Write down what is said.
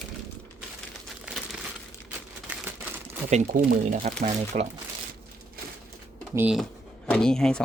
ก็เป็นคู่มือนะครับมาในกล่อง มีอันนี้ให้